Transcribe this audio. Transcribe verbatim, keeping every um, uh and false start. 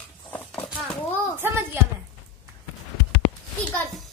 हाँ वो समझ गया मैं। स्टिकर।